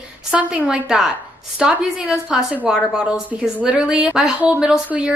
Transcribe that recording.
Something like that. Stop using those plastic water bottles because literally my whole middle school year